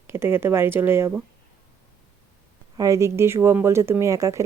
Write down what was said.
খেতে খেতে বাড়ি চলে যাব। আর এদিক দিয়ে শুভম বলছে তুমি একা খেলে।